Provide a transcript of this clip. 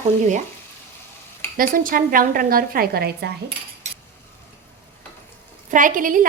टाकून घेऊया. लसूण छान ब्राऊन रंगावर फ्राय करायचा आहे. फ्राय केलेली.